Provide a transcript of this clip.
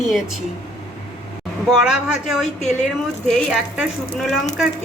নিয়েছি। বড়া ভাজা ওই তেলের মধ্যেই একটা শুকনো লঙ্কাকে।